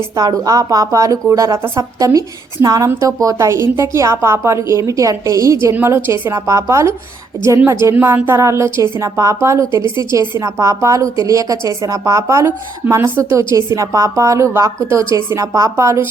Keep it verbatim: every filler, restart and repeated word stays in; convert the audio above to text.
చేస్తాడు. ఆ పాపాలు కూడా రథసప్తమి స్నానంతో పోతాయి. ఇంతకీ ఆ పాపాలు ఏమిటి అంటే, ఈ జన్మలో చేసిన పాపాలు, జన్మ జన్మాంతరాల్లో చేసిన పాపాలు, తెలిసి చేసిన పాపాలు, తెలియక చేసిన పాపాలు, మనసుతో చేసిన పాపాలు, వాక్కుతో చేసిన పాపాలు.